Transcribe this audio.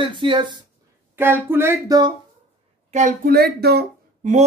Celsius. Calculate the.